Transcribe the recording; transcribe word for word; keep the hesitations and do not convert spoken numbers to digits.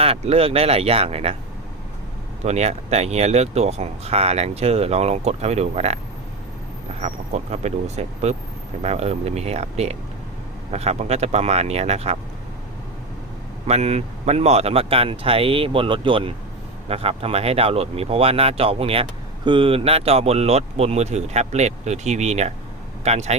ารถเลือกได้หลายอย่างเลยนะ ตัวเนี้ยแต่เฮียเลือกตัวของ Car Launcher ลองลองกดเข้าไปดูก็ได้ นะครับพอกดเข้าไปดูเสร็จปุ๊บเห็นไหมเออมันจะมีให้อัปเดต นะครับ มันก็จะประมาณนี้นะครับ มันมันเหมาะสำหรับการใช้บนรถยนต์ นะครับทำไมให้ดาวน์โหลดแบบนี้เพราะว่าหน้าจอพวกนี้คือหน้าจอบนรถบนมือถือแท็บเล็ตหรือทีวีเนี่ย การใช้